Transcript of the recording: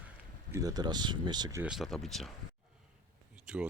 Idę teraz w miejsce, gdzie jest ta tablica. I tu.